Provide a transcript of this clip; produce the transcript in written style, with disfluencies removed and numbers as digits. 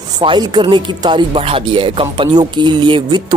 File करने की तारीख बढ़ा दी है। कंपनियों के लिए वित्त